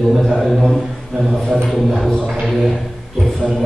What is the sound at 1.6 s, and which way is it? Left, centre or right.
Music, centre.